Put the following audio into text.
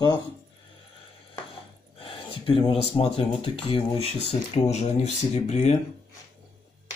Теперь мы рассматриваем вот такие вот часы тоже. Они в серебре.